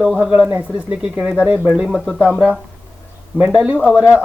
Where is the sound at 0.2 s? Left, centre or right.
Centre.